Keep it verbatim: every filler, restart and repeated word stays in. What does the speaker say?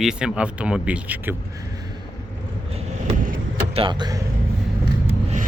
Вісім автомобільчиків. Так.